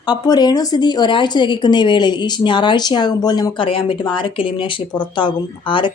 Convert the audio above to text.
അപ്പോൾ രേണുസുധി ഒരാഴ്ച തികയ്ക്കുന്ന വേളയിൽ ഈ ഞായറാഴ്ചയാകുമ്പോൾ നമുക്കറിയാൻ പറ്റും ആരൊക്കെ എലിമിനേഷനിൽ പുറത്താകും, ആരൊക്കെ.